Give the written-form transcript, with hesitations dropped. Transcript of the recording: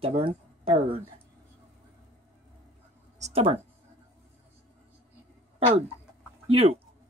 Stubborn bird. Stubborn. Bird. You.